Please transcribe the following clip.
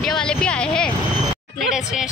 वाले भी आए हैं अपने डेस्टिनेशन।